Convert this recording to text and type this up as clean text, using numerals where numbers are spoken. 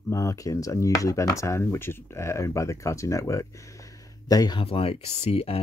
Markins, and usually Ben 10, which is owned by the Cartoon Network, they have like CN.